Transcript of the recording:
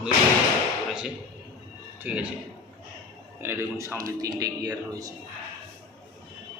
করেছে, ঠিক আছে। এখানে দেখুন সামনে তিনটে গিয়ার রয়েছে।